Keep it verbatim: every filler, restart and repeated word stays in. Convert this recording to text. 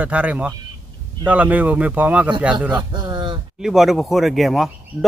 ထားရမောဒေါ်လာမေမေဖောမကပြသူတော့လီဘော်တော့ခိုးရကဲမော။